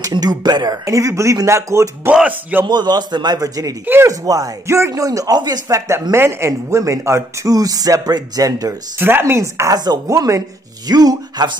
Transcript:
Can do better. And if you believe in that quote, boss, you're more lost than my virginity. Here's why. You're ignoring the obvious fact that men and women are two separate genders. So that means as a woman, you have